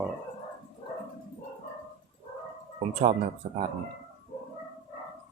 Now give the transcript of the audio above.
ผมชอบนะครับสภาพนี้